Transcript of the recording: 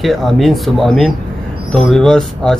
आमीन सुम आमीन। तो व्यूअर्स, आज।